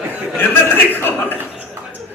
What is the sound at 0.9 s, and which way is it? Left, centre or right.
Speech, left.